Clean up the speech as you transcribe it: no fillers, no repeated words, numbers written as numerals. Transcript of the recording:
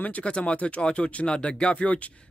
ምንጭ ከተማ ተጫዋቾችና ደጋፊዎች።